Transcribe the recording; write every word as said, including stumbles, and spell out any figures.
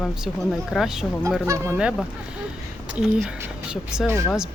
Вам всього найкращого, мирного неба і щоб все у вас.